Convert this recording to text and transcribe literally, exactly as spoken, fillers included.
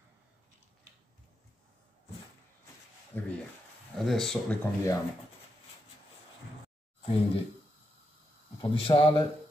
E via. Adesso le condiamo. Quindi un po' di sale.